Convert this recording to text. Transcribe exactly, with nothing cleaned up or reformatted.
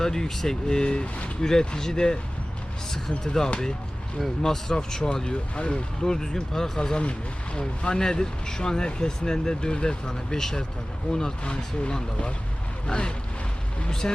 Yüksek. E, üretici de sıkıntıda abi. Evet. Masraf çoğalıyor. Hani Evet. doğru düzgün para kazanmıyor. Evet. Ha nedir? Şu an herkesin elinde dörder tane, beşer tane, onar tanesi olan da var. Hani bu sene.